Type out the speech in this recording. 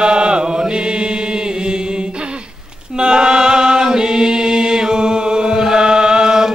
Ulaon i na niulamuna.